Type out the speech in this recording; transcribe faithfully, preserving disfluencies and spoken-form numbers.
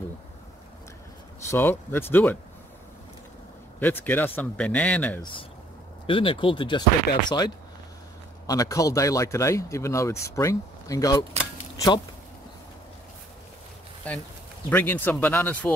So let's do it. Let's get us some bananas. Isn't it cool to just step outside on a cold day like today, even though it's spring, and go chop and bring in some bananas for